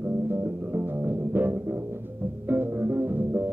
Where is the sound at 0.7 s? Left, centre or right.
Right.